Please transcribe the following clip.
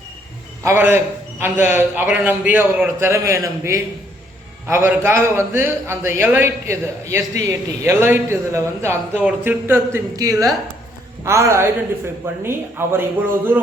அவரை நம்பி, அவரோட திறமையை நம்பி அவருக்காக வந்து அந்த எலைட் இது SDAT elite இதில் வந்து அந்த ஒரு திட்டத்தின் கீழே ஆளை ஐடென்டிஃபை பண்ணி அவரை இவ்வளோ தூரம்.